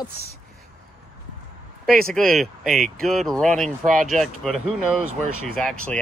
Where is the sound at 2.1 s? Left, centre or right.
Centre.